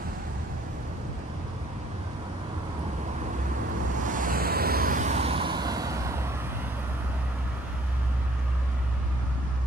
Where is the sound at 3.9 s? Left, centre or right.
Right; by 6.4 s centre.